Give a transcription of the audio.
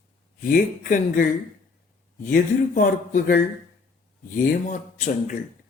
ஏக்கங்கள், எதிர்பார்ப்புகள், ஏமாற்றங்கள்.